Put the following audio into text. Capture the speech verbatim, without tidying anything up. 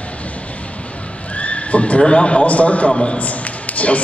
From Paramount All-Star Comets, Chelsea.